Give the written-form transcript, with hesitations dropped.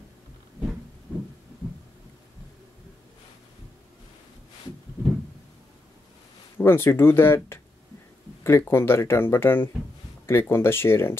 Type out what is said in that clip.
Once you do that, click on the return button, click on the share and